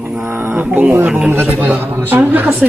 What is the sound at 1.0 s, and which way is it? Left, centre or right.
Speech, centre.